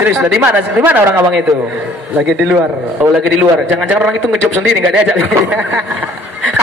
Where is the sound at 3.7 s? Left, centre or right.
Centre.